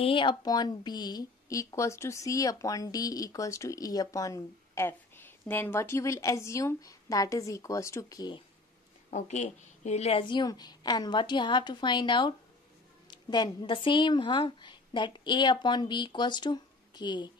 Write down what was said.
A upon B equals to C upon D equals to E upon F. Then what you will assume, that is equals to K. Okay, you will assume, and what you have to find out, then the same, that A upon B equals to K.